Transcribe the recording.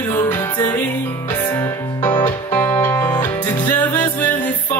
Old days. Did lovers really fall?